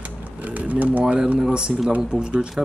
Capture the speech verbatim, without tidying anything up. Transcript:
É, memória era um negocinho que dava um pouco de dor de cabeça.